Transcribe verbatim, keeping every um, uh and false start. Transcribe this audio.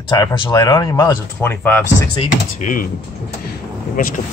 Tire pressure light on and your mileage of twenty-five six eighty-two. Pretty much complete.